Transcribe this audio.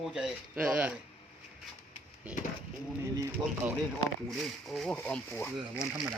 ใจ เออ เออ นี่ นี่ อ่อมปูเด้ อ่อมปูเด้ โอ้ อ่อมปู เออ บ่ธรรมดา